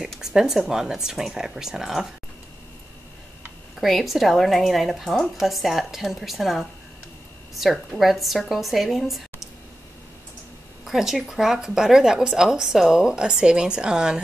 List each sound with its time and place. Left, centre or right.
0.2 s a woman's voice: centre
3.8 s a woman's voice: centre
10.9 s a woman's voice: centre